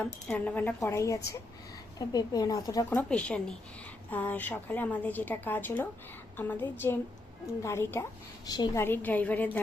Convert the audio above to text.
রান্নাবান্না করাই আছে, অতটা কোনো প্রেশার নেই। সকালে আমাদের যেটা কাজ হলো, আমাদের যে গাড়িটা, সেই গাড়ির ড্রাইভারের।